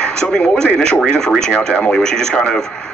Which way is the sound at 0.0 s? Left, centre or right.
Centre.